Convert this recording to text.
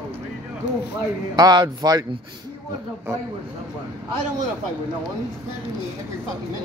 Go fight him. I'm fighting. He wants to fight with somebody. I don't want to fight with no one. He's threatening me every fucking minute.